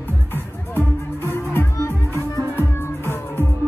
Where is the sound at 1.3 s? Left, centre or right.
Left.